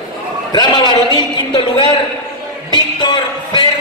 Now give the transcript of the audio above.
Rama varonil, quinto lugar, Víctor.